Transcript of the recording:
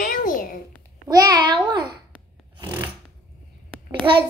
Alien? Well, because